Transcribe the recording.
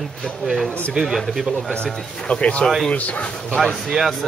The civilian, the people of the city. Okay, so who's هاي السياسة.